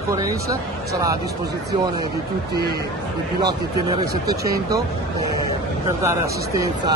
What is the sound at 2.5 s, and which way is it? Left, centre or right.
Speech, right.